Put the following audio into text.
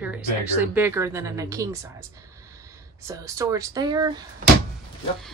It's actually bigger than in a king size. So storage there. Yep.